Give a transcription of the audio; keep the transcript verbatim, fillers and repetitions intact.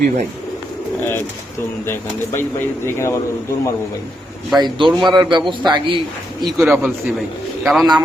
ভাই। একদম দেখেন ভাই, ভাই দেখেন আবার দৌড় মারবো ভাই। ভাই দৌড় মারার ব্যবস্থা আগেই ই করে ফেলছি ভাই, কারণ।